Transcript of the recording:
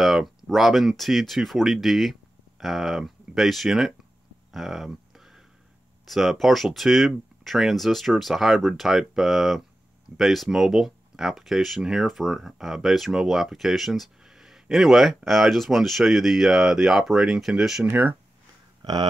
Robin T240D base unit. It's a partial tube transistor. It's a hybrid type base mobile application here for base or mobile applications. Anyway, I just wanted to show you the operating condition here.